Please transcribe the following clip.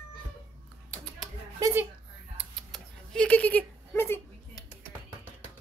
Missy. Missy.